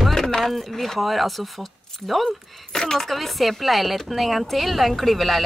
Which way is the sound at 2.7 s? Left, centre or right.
Centre.